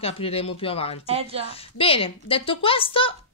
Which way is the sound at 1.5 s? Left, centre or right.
Centre.